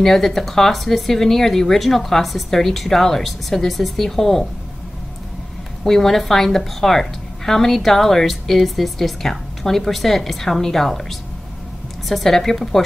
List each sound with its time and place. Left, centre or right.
0.0 s a woman's voice: centre
5.9 s a woman's voice: centre